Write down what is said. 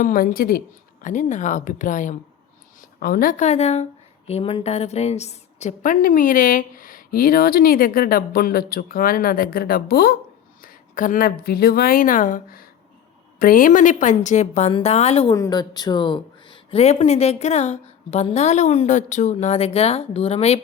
మంచిది అని నా అభిప్రాయం. అవునా కాదా? ఏమంటారు ఫ్రెండ్స్? చెప్పండి మీరే. ఈరోజు నీ దగ్గర డబ్బు ఉండొచ్చు, కానీ నా దగ్గర డబ్బు కన్నా విలువైన ప్రేమని పంచే బంధాలు ఉండొచ్చు. రేపు నీ దగ్గర బంధాలు ఉండొచ్చు, నా దగ్గర దూరమై.